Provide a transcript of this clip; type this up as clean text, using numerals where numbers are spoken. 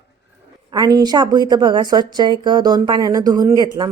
आणि शाबू इथं बघा स्वच्छ एक दोन पाण्यानं धुवून घेतला.